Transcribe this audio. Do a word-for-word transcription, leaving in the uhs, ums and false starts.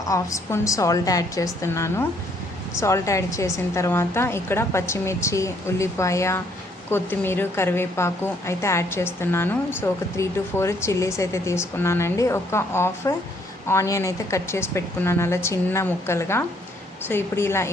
Half spoon salt add చేస్తున్నాను. Salt add చేసిన తర్వాత ఇక్కడ పచ్చిమిర్చి, ఉల్లిపాయ, కొత్తిమీర, కరివేపాకు అయితే యాడ్ చేస్తున్నాను. సో ఒక three to four chillies అయితే తీసుకున్నానండి. ఒక హాఫ్ ఆనియన్ అయితే కట్ చేసి పెట్టుకున్నాను అలా చిన్న ముక్కలుగా. సో ఇప్పుడు ఇలా.